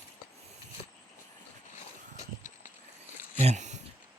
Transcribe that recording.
Yan.